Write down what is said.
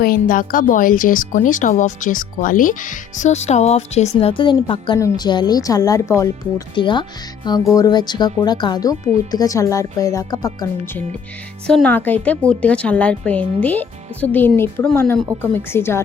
దాకా బాయిల్ చేసుకొని stove off చేసుకోవాలి. So stove off చేసిన తర్వాత దీన్ని పక్కన ఉంచేయాలి. చల్లారిపోవాలి పూర్తిగా, గోరువెచ్చగా కూడా కాదు, పూర్తిగా చల్లారిపోయేదాకా పక్కన ఉంచండి. సో నాకైతే పూర్తిగా చల్లారిపోయింది. సో దీన్ని ఇప్పుడు మనం ఒక మిక్సీ జార్.